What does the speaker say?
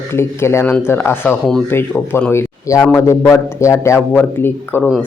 Click केल्यानंतर असा home page open होईल. यामध्ये बर्थ या टॅबवर क्लिक करून.